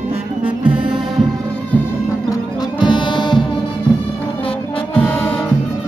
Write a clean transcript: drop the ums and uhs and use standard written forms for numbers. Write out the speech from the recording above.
(no speech)